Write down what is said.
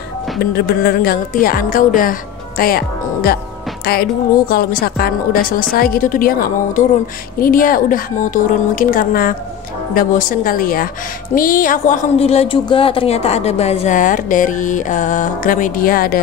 Bener-bener nggak ngerti ya, Anka udah kayak nggak kayak dulu kalau misalkan udah selesai gitu tuh dia nggak mau turun. Ini dia udah mau turun, mungkin karena udah bosen kali ya. Ini aku alhamdulillah juga ternyata ada bazar dari Gramedia, ada.